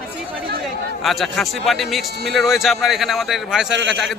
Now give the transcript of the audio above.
আচ্ছা, খাসি পাটি মিক্সড মিলে রয়েছে আপনার এখানে আমাদের ভাই সাহেবের কাছে। আগে।